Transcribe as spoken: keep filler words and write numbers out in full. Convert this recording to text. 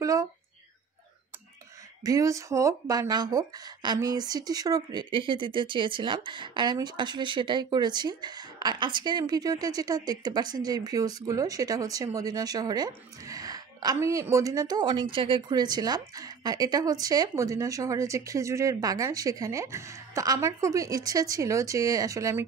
Views হোক বা না হোক, আমি স্মৃতিস্বরূপ রেখে দিতে চেয়েছিলাম, আর আমি আসলে সেটাই করেছি। আর আজকের ভিডিওতে যেটা দেখতে পাচ্ছেন যে ভিউজগুলো, সেটা হচ্ছে মদিনা শহরে। আমি মদিনা তো অনেক জায়গায় ঘুরেছিলাম, আর এটা হচ্ছে মদিনা শহরে যে খেজুরের বাগান সেখানে। তো আমার খুবই ইচ্ছে ছিল যে আসলে আমি